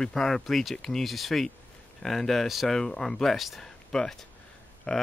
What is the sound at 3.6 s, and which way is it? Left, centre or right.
Speech, centre.